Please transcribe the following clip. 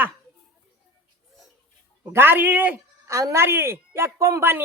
গাড়ি আর নারী এক কোম্পানি।